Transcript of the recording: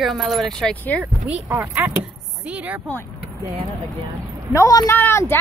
Girl Meloetta Strike here. We are at Cedar Point. Dana again. No, I'm not on.